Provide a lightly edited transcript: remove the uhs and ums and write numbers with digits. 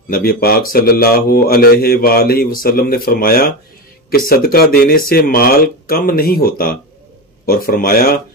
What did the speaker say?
नबी पाक सल्लल्लाहु अलैहि वसल्लम ने फरमाया कि सदका देने से माल कम नहीं होता और फरमाया।